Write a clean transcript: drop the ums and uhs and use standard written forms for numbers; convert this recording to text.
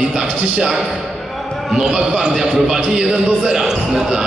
I tak czy siak, Nowa Gwardia prowadzi 1-0. Dla